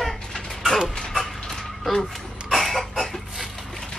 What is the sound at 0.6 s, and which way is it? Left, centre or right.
Mechanisms, centre.